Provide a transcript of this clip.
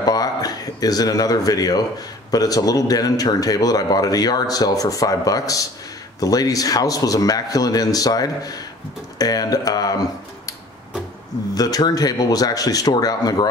Bought is in another video, but it's a little Denon turntable that I bought at a yard sale for $5. The lady's house was immaculate inside, and the turntable was actually stored out in the garage.